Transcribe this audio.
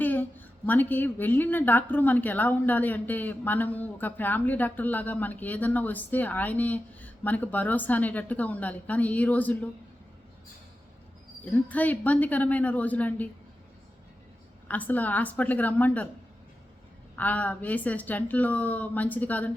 అంటే మనకి వెళ్ళిన డాక్టరు మనకి ఎలా ఉండాలి అంటే, మనము ఒక ఫ్యామిలీ డాక్టర్ లాగా మనకి ఏదన్నా వస్తే ఆయనే మనకు భరోసా అనేటట్టుగా ఉండాలి. కానీ ఈ రోజుల్లో ఎంత ఇబ్బందికరమైన రోజులండి. అసలు హాస్పిటల్కి రమ్మంటారు, ఆ వేసే స్టెంట్లో మంచిది కాదంటే.